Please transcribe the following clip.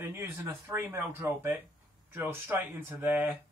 Then using a 3mm drill bit, drill straight into there.